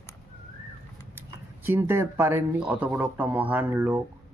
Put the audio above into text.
চিনতে পারেননি, অত বড় একটা মহান লোক।